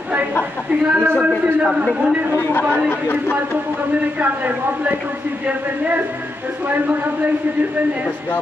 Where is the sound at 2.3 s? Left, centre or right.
Left.